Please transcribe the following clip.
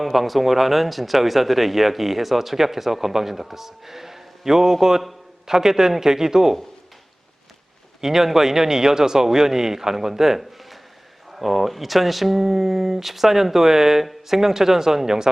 방송을 하는 진짜 의사들의 이야기 해서 축약해서 건방진 닥터스. 요거 하게 된 계기도 인연과 인연이 이어져서 우연히 가는 건데, 2014년도에 생명최전선 영상.